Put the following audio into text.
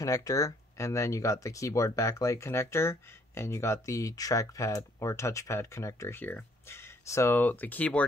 Connector, and then you got the keyboard backlight connector, and you got the trackpad or touchpad connector here. So the keyboard